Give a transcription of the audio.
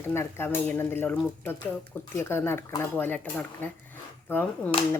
നടക്കാൻ വയ്യണമെന്നില്ല. ഓള് മുട്ടത്ത് കുത്തിയൊക്കെ നടക്കണ പോലെ നടക്കണേ. അപ്പം.